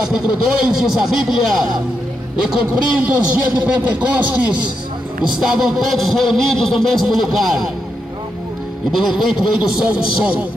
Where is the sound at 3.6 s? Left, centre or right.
Centre.